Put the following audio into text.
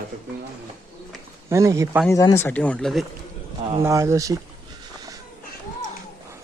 नाही नाही, हे पाणी जाण्यासाठी म्हटलं ते नाळ जशी.